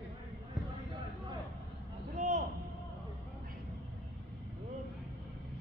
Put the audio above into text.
앞으로.